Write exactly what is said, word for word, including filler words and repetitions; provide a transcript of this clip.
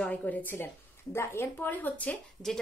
জয় করেছিলেন। দা এরপরে হচ্ছে যেটা।